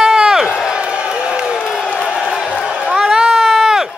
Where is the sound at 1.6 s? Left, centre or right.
Centre.